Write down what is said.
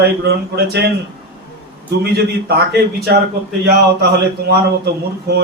গ্রহণ করেছেন। তুমি যদি তাকে বিচার করতে যাও তাহলে তোমার মতো মূর্খ।